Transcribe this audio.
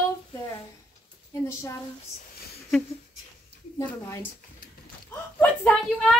There, in the shadows. Never mind. What's that you ask?